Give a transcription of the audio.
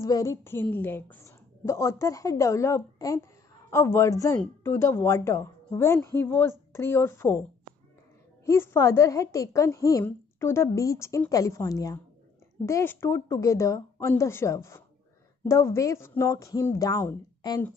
Very thin legs. The author had developed an aversion to the water when he was 3 or 4. His father had taken him to the beach in California. They stood together on the surf. The waves knocked him down and